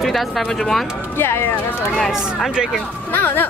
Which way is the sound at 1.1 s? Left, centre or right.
Left.